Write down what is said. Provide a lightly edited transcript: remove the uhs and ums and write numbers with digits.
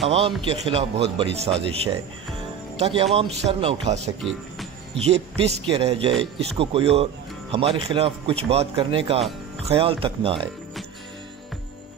अवाम के ख़िलाफ़ बहुत बड़ी साजिश है ताकि अवाम सर न उठा सके, ये पिस के रह जाए, इसको कोई और हमारे ख़िलाफ़ कुछ बात करने का ख़याल तक ना आए।